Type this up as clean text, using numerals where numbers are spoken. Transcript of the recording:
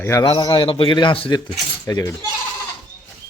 ह्याला का याला बघितलं की हसू देतो याच्याकडे.